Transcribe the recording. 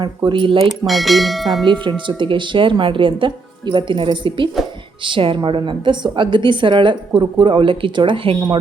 ಮಾಡ್ಕೊರಿ, ಲೈಕ್ ಮಾಡಿರಿ, ನಿಮ್ಮ ಫ್ಯಾಮ್ಲಿ ಫ್ರೆಂಡ್ಸ್ ಜೊತೆಗೆ ಶೇರ್ ಮಾಡಿರಿ ಅಂತ ಇವತ್ತಿನ ರೆಸಿಪಿ ಶೇರ್ ಮಾಡೋಣಂತ. ಸೊ ಅಗದಿ ಸರಳ ಕುರುಕುರು ಅವಲಕ್ಕಿ ಚೋಡ ಹೆಂಗೆ.